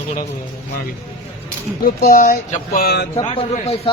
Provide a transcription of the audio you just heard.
मागे. रुपये. 56. 56 रुपये.